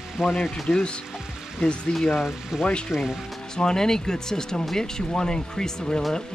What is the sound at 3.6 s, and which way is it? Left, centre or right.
Speech, left.